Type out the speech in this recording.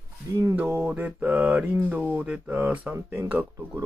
林道出た、林道出た、3点獲得。